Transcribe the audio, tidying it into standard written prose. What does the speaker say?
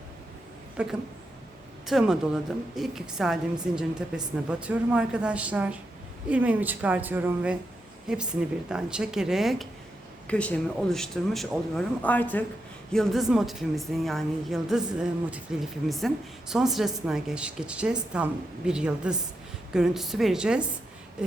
Bakın, tığıma doladım. İlk yükseldiğim zincirin tepesine batıyorum arkadaşlar. İlmeğimi çıkartıyorum ve hepsini birden çekerek köşemi oluşturmuş oluyorum. Artık yıldız motifimizin, yani yıldız motifli lifimizin son sırasına geçeceğiz. Tam bir yıldız görüntüsü vereceğiz.